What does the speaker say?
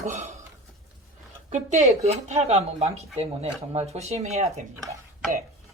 그때 그 허탈감은 많기 때문에 정말 조심해야 됩니다. 네.